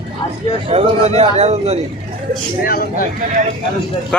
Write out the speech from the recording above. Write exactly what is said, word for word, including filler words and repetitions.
এখন জানি।